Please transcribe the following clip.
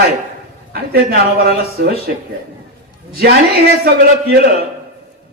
आहे आणि ते ज्ञानोबाराला सहज शक्य आहे. ज्याने हे सगळं केलं.